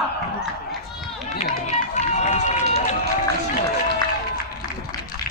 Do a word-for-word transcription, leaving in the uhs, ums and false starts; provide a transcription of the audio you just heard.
Nie.